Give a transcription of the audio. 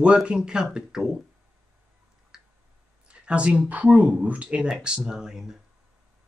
Working capital has improved in X9.